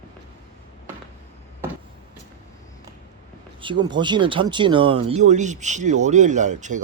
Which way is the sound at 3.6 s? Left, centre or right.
Centre.